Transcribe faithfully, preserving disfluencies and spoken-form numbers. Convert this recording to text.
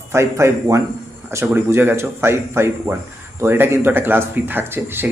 Five five one, আশা করি বুঝে গেছো, five five one. তো এটা কিন্তু একটা ক্লাস ফি থাকছে। সে।